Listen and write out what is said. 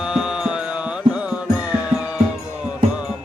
Narayan.